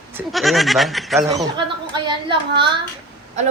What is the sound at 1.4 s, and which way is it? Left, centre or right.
Speech, centre.